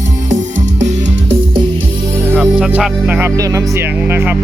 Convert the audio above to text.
นะครับชัดๆนะครับ เรื่องน้ำเสียงนะครับ